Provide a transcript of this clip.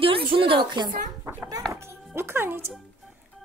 Diyoruz, bunu da okuyalım. Ben okuyayım. Oku anneciğim.